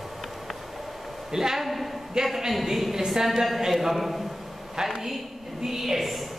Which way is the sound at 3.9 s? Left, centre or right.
Centre.